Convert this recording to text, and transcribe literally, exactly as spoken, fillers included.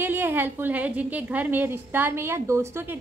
लिए हेल्पफुल है जिनके घर में, रिश्तेदार में या दोस्तों के।